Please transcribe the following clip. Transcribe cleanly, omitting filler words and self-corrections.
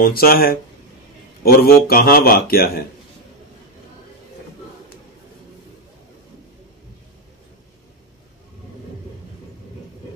कौन सा है और वो कहाँ वाक़ है?